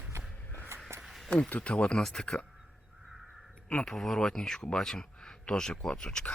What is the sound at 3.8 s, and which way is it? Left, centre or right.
Speech, centre.